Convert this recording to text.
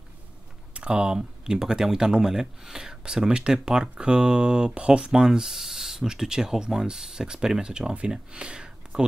Din păcate am uitat numele. Se numește parcă Hoffman's, nu știu ce, Hoffman's Experiment sau ceva, în fine.